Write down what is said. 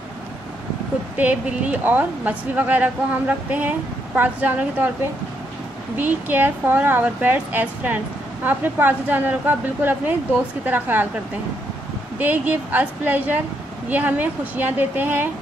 कुत्ते, बिल्ली और मछली वगैरह को हम रखते हैं पालतू जानवर के तौर पे। We care for our pets as friends. हम अपने पालतू जानवरों का बिल्कुल अपने दोस्त की तरह ख्याल करते हैं। They give us pleasure. ये हमें खुशियाँ देते हैं।